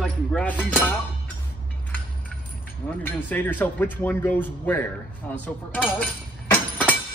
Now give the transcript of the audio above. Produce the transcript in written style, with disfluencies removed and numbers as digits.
I can grab these out. And you're going to say to yourself, which one goes where? So for us,